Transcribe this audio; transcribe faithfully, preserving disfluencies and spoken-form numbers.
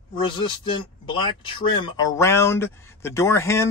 resistant black trim around the door handle.